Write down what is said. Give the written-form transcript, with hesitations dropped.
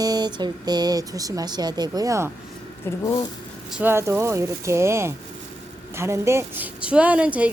절대 조심하셔야 되고요. 그리고 주화도 이렇게 가는데 주화는 저희가